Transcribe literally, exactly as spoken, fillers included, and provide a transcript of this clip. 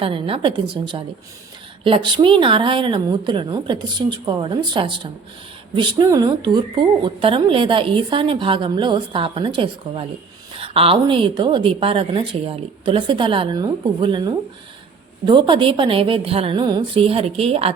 ప్రతిష్ఠించాలి. లక్ష్మీనారాయణల మూర్తులను ప్రతిష్ఠించుకోవడం శ్రేష్టం. విష్ణువును తూర్పు, ఉత్తరం లేదా ఈశాన్య భాగంలో స్థాపన చేసుకోవాలి. ఆవు నెయ్యితో దీపారాధన చేయాలి. తులసి దళాలను, పువ్వులను, ధూపదీప నైవేద్యాలను శ్రీహరికి.